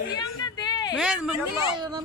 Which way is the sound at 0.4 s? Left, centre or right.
Centre.